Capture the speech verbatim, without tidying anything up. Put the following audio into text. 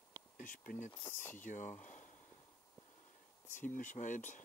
Ich bin jetzt hier ziemlich weit.